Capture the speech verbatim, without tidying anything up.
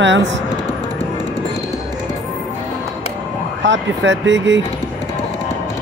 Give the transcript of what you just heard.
Pop, you fat piggy.